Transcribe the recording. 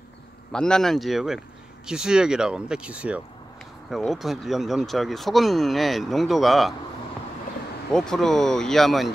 만나는 지역을 기수역이라고 합니다. 기수역. 5% 저기 소금의 농도가 5% 이하면.